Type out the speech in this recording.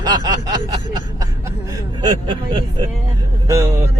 Naman ni sir. Oo.